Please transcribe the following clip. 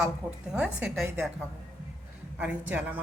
করতে হয় সেটাই দেখাবো। আর এই চেলা।